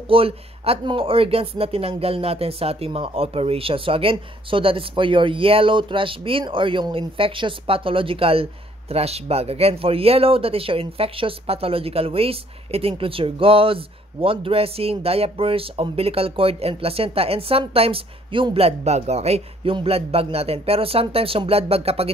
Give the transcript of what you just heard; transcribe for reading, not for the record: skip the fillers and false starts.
Bukol at mga organs na tinanggal natin sa ating mga operation. So again, so that is for your yellow trash bin or yung infectious pathological trash bag. Again, for yellow, that is your infectious pathological waste. It includes your gauze, wound dressing, diapers, umbilical cord, and placenta, and sometimes yung blood bag, okay? Yung blood bag natin. Pero sometimes yung blood bag kapag